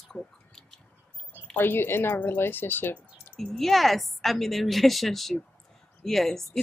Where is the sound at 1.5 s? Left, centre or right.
Left.